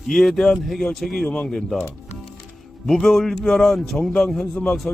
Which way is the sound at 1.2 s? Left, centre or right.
Left.